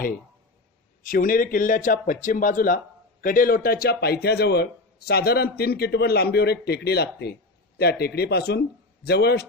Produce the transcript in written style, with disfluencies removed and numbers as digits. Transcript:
आहे. शिवनेरी किल्ल्याच्या पश्चिम बाजूला कडेलोटाच्या पायथ्याजवळ साधारण 3 किलोमीटर लांबीवर एक टेकडी लागते. त्या टेकडीपासून जवळ.